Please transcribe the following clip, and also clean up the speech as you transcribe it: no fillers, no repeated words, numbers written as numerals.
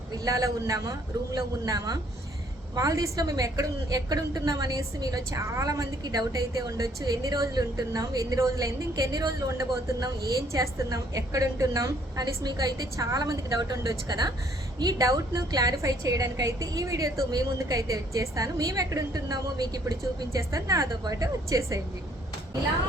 విల్లాలో ఉన్నామా, రూమ్లో ఉన్నామా, మాల్దీవ్స్లో మేము ఎక్కడ ఉంటున్నాం అనేసి మీలో చాలా మందికి డౌట్ అయితే ఉండొచ్చు. ఎన్ని రోజులు ఉంటున్నాం, ఎన్ని రోజులైంది, ఇంకెన్ని రోజులు ఉండబోతున్నాం, ఏం చేస్తున్నాం, ఎక్కడ ఉంటున్నాం అనేసి మీకు అయితే చాలా మందికి డౌట్ ఉండొచ్చు కదా. ఈ డౌట్ను క్లారిఫై చేయడానికి అయితే ఈ వీడియోతో మీ ముందుకైతే వచ్చేస్తాను. మేము ఎక్కడ ఉంటున్నామో మీకు ఇప్పుడు చూపించేస్తాను, నాతో పాటు వచ్చేసేయండి. ఇలా.